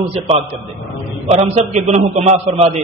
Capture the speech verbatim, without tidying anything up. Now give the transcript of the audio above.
से पाक कर दे और हम सब के गुनाहों को माफ़ फरमा दे।